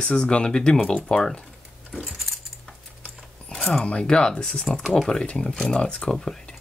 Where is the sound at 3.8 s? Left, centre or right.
Centre.